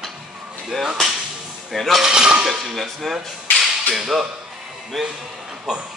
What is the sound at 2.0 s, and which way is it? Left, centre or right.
Speech, right.